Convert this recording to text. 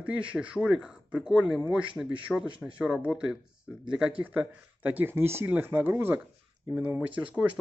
Тысячи, шурик прикольный, мощный, бесщеточный, все работает. Для каких-то таких несильных нагрузок, именно в мастерской,